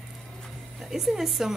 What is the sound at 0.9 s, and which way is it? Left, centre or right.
Speech, centre.